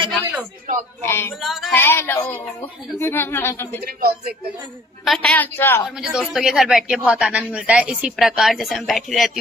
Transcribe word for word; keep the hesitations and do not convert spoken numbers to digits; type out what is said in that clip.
Hello. अच्छा, और मुझे दोस्तों के घर बैठ के बहुत आनंद मिलता है। इसी प्रकार जैसे मैं बैठी रहती हूँ।